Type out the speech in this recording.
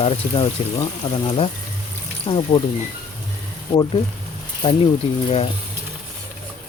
அரைச்சி தான் வச்சுருக்கோம். அதனால் நாங்கள் போட்டுக்கணும். போட்டு தண்ணி ஊற்றிக்கிங்க.